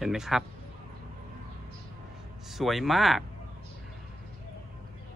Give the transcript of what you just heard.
ห็นไหมครับ สวยมาก